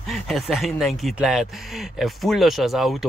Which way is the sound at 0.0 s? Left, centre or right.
Centre.